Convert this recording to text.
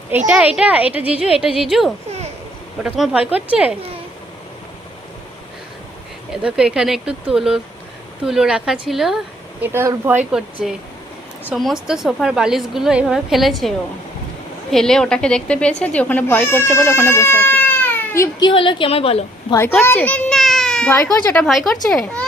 এইটা এটা এটা জিজু, এটা জিজু, ওটা তোমার ভয় করছে? এ দেখো, এখানে একটু তুলো তুলো রাখা ছিল, এটা ওর ভয় করছে। সমস্ত সোফার বালিশগুলো এভাবে ফেলেছে ও, ফেলে ওটাকে দেখতে পেয়েছে যে ওখানে ভয় করছে বলে ওখানে বসে আছে। কি কি হলো কি আমায় বলো? ভয় করছে? ভয় করছে? ওটা ভয় করছে?